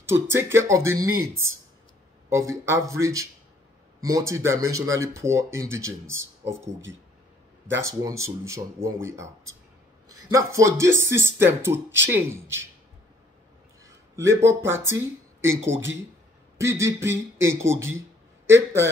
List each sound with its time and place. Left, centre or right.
0.0 s speech: centre
14.1 s speech: centre